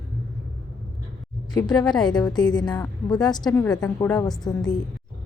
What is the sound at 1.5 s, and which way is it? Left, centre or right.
A woman's voice, centre.